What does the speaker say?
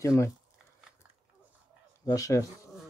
Тянуть за шерсть.